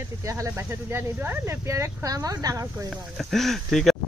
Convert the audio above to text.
তেতিয়াহ'লে বাহিৰত উলিয়াই নিদিওঁ আৰু নেপিয়াৰে খুৱাম আৰু ডাঙৰ কৰিম আৰু। ঠিক।